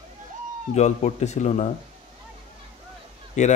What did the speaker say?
জল পড়তেছিল না। এর।